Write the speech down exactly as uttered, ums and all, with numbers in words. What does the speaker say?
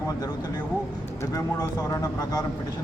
జరుగుతలేవు. డెబ్బై మూడవ సవరణ ప్రకారం పిటిషన్.